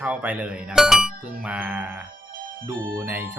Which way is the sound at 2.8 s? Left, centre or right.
Centre.